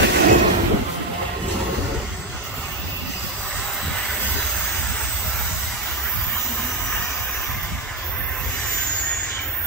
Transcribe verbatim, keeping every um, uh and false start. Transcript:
(no speech)